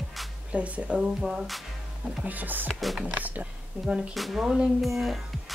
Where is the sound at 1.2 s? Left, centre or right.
Centre.